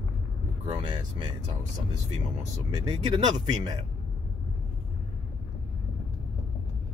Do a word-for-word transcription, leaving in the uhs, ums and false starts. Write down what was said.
You a grown ass man talking something this female wants to submit. Nigga, get another female.